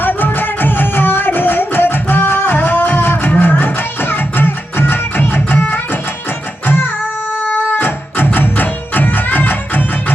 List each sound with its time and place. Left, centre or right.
0.0 s music: left
7.4 s music: left